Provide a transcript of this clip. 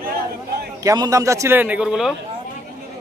কেমন দাম যাচ্ছিলেন এই গরুগুলো?